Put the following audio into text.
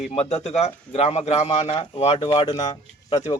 మద్దతుగా గ్రామ గ్రామాన, వార్డు వార్డున ప్రతి